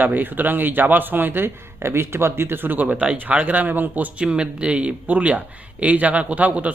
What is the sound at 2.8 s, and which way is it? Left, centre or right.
A man's voice, right.